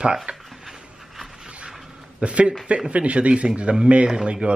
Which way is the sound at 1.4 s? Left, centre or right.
Right.